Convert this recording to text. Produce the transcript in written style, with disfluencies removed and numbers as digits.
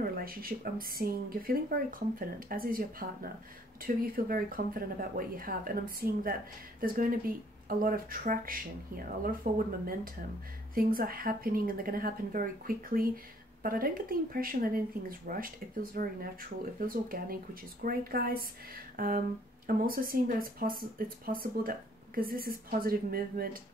Relationship, I'm seeing you're feeling very confident, as is your partner. The two of you feel very confident about what you have, and I'm seeing that there's going to be a lot of traction here, a lot of forward momentum. Things are happening and they're going to happen very quickly, but I don't get the impression that anything is rushed. It feels very natural. It feels organic, which is great, guys. I'm also seeing that it's possible that, because this is positive movement,